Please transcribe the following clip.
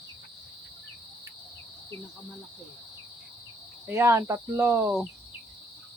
Pinakamalaki. Ayan, tatlo.